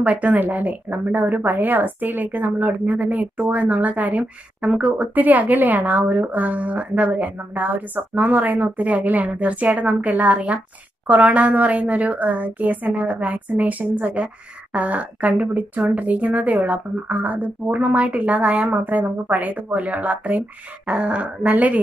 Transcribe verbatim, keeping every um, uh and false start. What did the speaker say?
പറ്റുന്നില്ല അല്ലേ? നമ്മുടെ ഒരു പഴയ അവസ്ഥയിലേക്ക് നമ്മൾ ഉടനെ തന്നെ എത്തുമോ എന്നുള്ള കാര്യം നമുക്ക് ഒത്തിരി അകലെയാണ്. ആ ഒരു എന്താ പറയുക, നമ്മുടെ ആ ഒരു സ്വപ്നം എന്ന് പറയുന്ന ഒത്തിരി അകലെയാണ്. തീർച്ചയായിട്ടും നമുക്കെല്ലാം അറിയാം, കൊറോണ എന്ന് പറയുന്നൊരു കേസിന് വാക്സിനേഷൻസൊക്കെ കണ്ടുപിടിച്ചുകൊണ്ടിരിക്കുന്നതേ ഉള്ളൂ. അപ്പം അത് പൂർണ്ണമായിട്ടില്ലാതായാൽ മാത്രമേ നമുക്ക് പഴയതുപോലെയുള്ള അത്രയും നല്ല രീതിയിൽ.